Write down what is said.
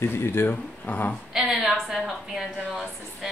You do? Uh-huh. And then I also help being a dental assistant.